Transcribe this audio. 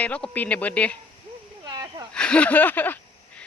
เราก็ปีนได้เบิดเด้ ว่าเถอะ